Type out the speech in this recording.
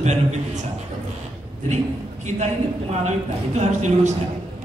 Benefit itself. Jadi kita ini mengalami, nah itu harus diluruskan.